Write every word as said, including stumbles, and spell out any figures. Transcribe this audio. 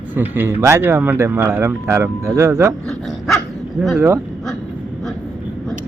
બાજવા માંડે માળા રમતા રમતા. જો જો જો જો.